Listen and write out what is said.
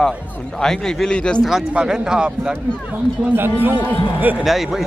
Und eigentlich will ich das transparent haben. Dann so. Na, ich